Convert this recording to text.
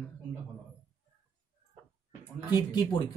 কোনটা ভালো হবে? কি কি পরীক্ষা?